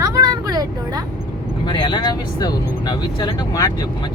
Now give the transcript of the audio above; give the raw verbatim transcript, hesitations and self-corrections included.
నవ్వడానికి కూడా ఎట్టోడా? మరి ఎలా నవ్విస్తావు నువ్వు? నవ్వించాలంటే ఒక మాట చెప్పు. మంచి.